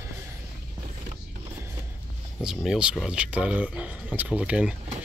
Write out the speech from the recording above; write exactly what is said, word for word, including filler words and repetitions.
There's a meal squad. Check that out. That's cool looking.